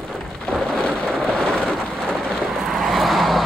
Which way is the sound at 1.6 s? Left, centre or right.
Centre.